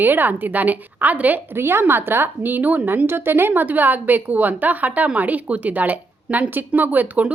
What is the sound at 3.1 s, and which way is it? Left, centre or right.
Speech, right.